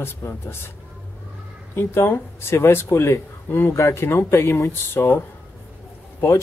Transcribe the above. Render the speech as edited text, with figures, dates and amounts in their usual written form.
As plantas. Então, você vai escolher um lugar que não pegue muito sol. Pode